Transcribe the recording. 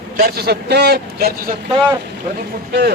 470, 470, Pradeep Mutte.